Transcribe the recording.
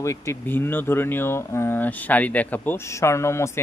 একটি ভিন্ন ধরনীয় শাড়ি দেখাবো, স্বর্ণ মসলিন।